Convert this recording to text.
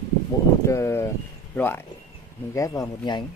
Mỗi một loại mình ghép vào một nhánh.